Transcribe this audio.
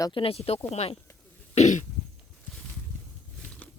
ดอกจนในสิตกกกใหม่